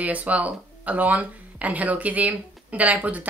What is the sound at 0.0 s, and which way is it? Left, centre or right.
A woman's voice, right.